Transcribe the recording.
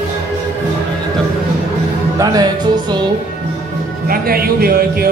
咱的主事，咱这有庙的轿。